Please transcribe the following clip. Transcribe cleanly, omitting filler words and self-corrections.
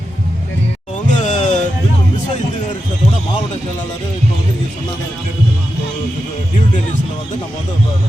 இப்போ வந்து விஸ்வ இந்து பரிஷத்தோட மாவட்ட செயலாளர் இப்போ வந்து நீங்கள் சொன்னாங்க, நியூ டெல்லிஸில் வந்து நம்ம வந்து.